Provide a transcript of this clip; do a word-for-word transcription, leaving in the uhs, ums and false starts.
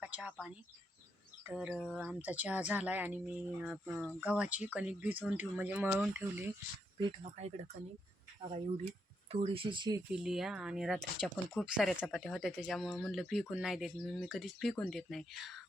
का चहा पाणी? तर आमचा चहा झाला आहे आणि मी गव्हाची कणिक भिजवून ठेव म्हणजे मळून ठेवली पीठ. हो का इकडं कणिक बघा, एवढी थोडीशीच ही केली आहे. आणि रात्रीच्या पण खूप साऱ्या चपात्या होत्या, त्याच्यामुळं म्हणलं फेकून नाही देत मी, मी कधीच फेकून देत नाही.